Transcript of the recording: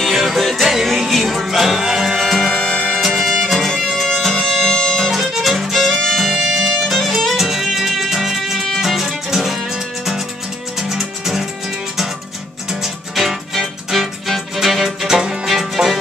Of the day you were mine.